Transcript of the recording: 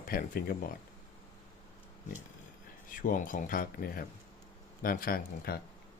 แผ่น fingerboard นี่ ช่วงของ truck เนี่ยครับ ด้านข้างของ truck